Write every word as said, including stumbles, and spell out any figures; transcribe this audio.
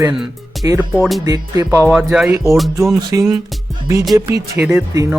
এরপরই দেখতে পাওয়া যায় অর্জুন সিং বিজেপি ছেড়ে তৃণমূল।